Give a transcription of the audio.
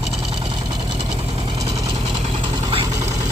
(no speech)